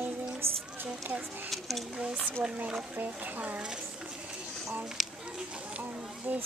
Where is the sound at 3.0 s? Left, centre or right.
Right.